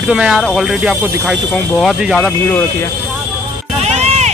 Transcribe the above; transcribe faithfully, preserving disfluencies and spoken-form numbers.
तो मैं यार ऑलरेडी आपको दिखाई चुका हूँ, बहुत ही ज़्यादा भीड़ हो रखी है।